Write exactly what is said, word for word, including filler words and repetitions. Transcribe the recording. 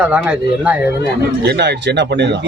அதாங்க இது என்ன ஏதுன்னு எனக்கு என்ன ஆயிடுச்சு? என்ன பண்ணிருந்தான்?